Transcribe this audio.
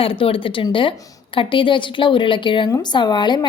ചേർത്ത് കൊടുത്തിട്ടുണ്ട്. കട്ട് ചെയ്ത് വെച്ചിട്ടുള്ള ഉരുളക്കിഴങ്ങും സവാളയും.